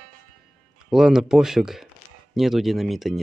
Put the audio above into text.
Ладно, пофиг. Нету динамита, нет.